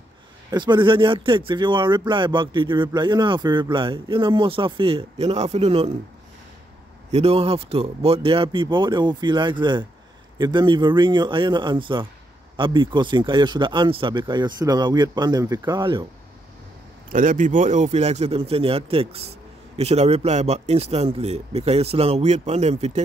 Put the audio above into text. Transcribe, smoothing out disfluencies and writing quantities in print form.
If somebody send yuh a text, if yuh waan reply back to it, yuh reply. Yuh nuh haffi reply. Yuh nuh must haffi. Yuh nuh haffi do nothing. Yuh don't have to. But there are people out there who feel like seh, if dem even ring yuh and yuh nuh answer, a big cussing, 'cause yuh shoulda answer because yuh siddung and wait pon dem fi call yuh. And there are people out there who feel like seh if dem send yuh a text, yuh shoulda reply back instantly because yuh siddung and wait pon dem fi text.